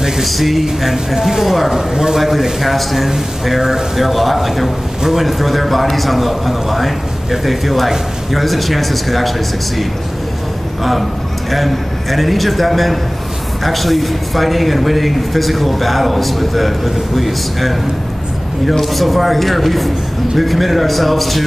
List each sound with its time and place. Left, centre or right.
0.2 s a man's voice: centre
1.8 s a man's voice: centre
2.1 s a man's voice: centre
10.8 s a man's voice: centre